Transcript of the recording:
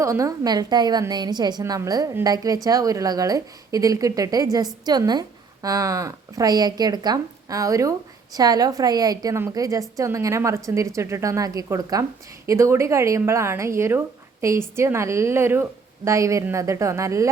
ഒന്ന് മെൽട്ടായി വന്നതിന് ശേഷം നമ്മൾ ഉണ്ടാക്കി വെച്ച ഉരുളകൾ ഇതിലേക്ക് ഇട്ടിട്ട് ജസ്റ്റ് ഒന്ന് ഫ്രൈ ആക്കി എടുക്കാം. ഒരു ഷാലോ ഫ്രൈ ആയിട്ട് നമുക്ക് ജസ്റ്റ് ഒന്നിങ്ങനെ മറിച്ചും തിരിച്ചിട്ടിട്ടൊന്നാക്കി കൊടുക്കാം. ഇതുകൂടി കഴിയുമ്പോഴാണ് ഈ ഒരു ടേസ്റ്റ് നല്ലൊരു ഇതായി വരുന്നത് കേട്ടോ. നല്ല.